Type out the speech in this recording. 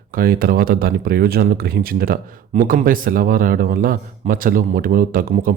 కానీ తర్వాత దాని ప్రయోజనాలను గ్రహించిందట. ముఖంపై సలైవా రాయడం వల్ల మచ్చలు, మొటిమలు తగ్గుముఖం.